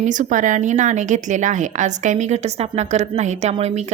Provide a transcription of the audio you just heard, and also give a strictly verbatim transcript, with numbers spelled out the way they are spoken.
मी सुपाऱ्या आणि नाणे घेतलेलं आहे. आज काही मी घटस्थापना करत नाही, त्यामुळे मी.